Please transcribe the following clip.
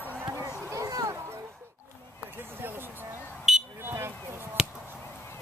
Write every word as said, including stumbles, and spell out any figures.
Hit the yellow. Hit the ground.